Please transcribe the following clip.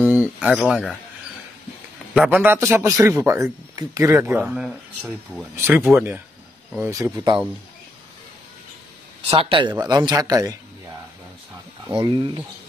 Airlangga. 800 apa 1000, Pak, kira-kira? Seribuan. Seribuan ya. Oh, 1000 tahun. Saka ya, Pak, tahun Saka ya. Ya, Saka. Oh.